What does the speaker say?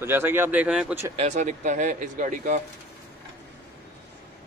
तो जैसा कि आप देख रहे हैं कुछ ऐसा दिखता है इस गाड़ी का।